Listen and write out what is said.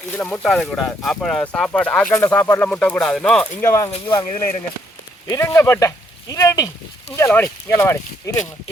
இதில் முட்டாத கூடாது. அப்போ சாப்பாடு ஆக்கண்ட சாப்பாடுல முட்டக்கூடாது. நோ, இங்கே வாங்க, இங்கே வாங்க, இதில் இருங்க, இருங்க பட்ட இரடி, இங்கே வாடி, இங்கே வாடி, இருங்க.